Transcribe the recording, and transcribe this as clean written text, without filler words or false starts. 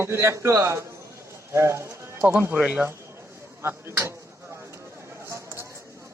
কখন ফুরাইল?